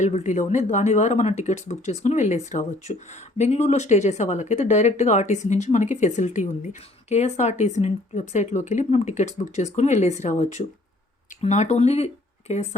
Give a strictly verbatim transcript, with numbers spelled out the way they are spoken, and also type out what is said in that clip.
అవైలబిలిటీలో ఉన్నాయి. దాని ద్వారా మనం టికెట్స్ బుక్ చేసుకుని వెళ్ళేసి రావచ్చు. బెంగళూరులో స్టే చేసే వాళ్ళకైతే డైరెక్ట్గా ఆర్టీసీ నుంచి మనకి ఫెసిలిటీ ఉంది. కేఎస్ఆర్టీసీ నుంచి వెబ్సైట్లోకి వెళ్ళి మనం టికెట్స్ బుక్ చేసుకుని వెళ్ళేసి రావచ్చు. Not only KSR.